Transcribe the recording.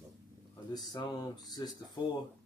This Psalm 64.